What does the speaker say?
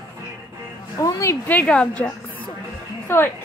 Only big objects. So like.